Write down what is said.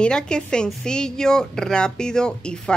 Mira qué sencillo, rápido y fácil.